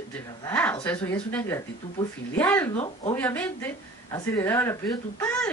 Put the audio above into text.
De verdad, o sea, eso ya es una ingratitud pues filial, ¿no? Obviamente, has heredado el apellido de tu padre.